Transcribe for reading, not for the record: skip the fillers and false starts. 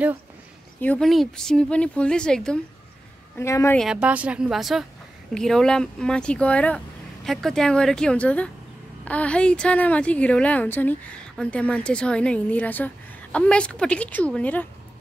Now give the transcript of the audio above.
यो पनि सिमी पनि फुल्दैछ एकदम। अनि आमाले यहाँ बाँस राख्नु भएको छ, घिरौला माथि गएर ठ्याक्क त्यहाँ गएर के हुन्छ त, आहै छानामाथि घिरौला हुन्छ नि। अनि त्यहाँ मान्छे छ होइन, हिँडिरहेछ, आम्मा यसको पट्टि छु भनेर।